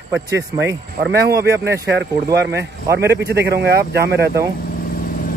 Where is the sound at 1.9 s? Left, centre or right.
Right.